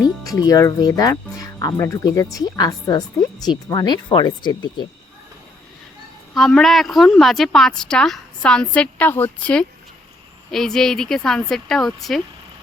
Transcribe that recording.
Clear weather, আমরা ঢুকে যাচ্ছি আস্তে আস্তে চিতওয়ানের ফরেস্টের দিকে। আমরা এখন বাজে 5টা, সানসেটটা হচ্ছে, এই যে এইদিকে সানসেটটা হচ্ছে।